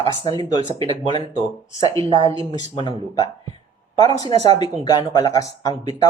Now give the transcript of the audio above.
Lakas ng lindol sa pinagmulan nito sa ilalim mismo ng lupa. Parang sinasabi kung gaano kalakas ang bitaw.